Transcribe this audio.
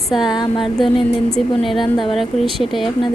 আমার দৈনন্দিন জীবনে রান্না বাড়া করি সেটাই আপনাদের।